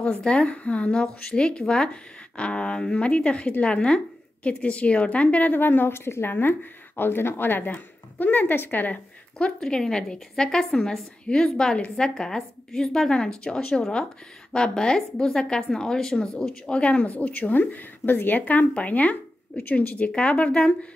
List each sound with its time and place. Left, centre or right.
0.0 s speech: left
6.3 s speech: left
9.4 s a woman's voice: centre